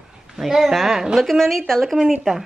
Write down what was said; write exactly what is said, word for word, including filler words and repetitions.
Like that. Look at Manita. Look at Manita.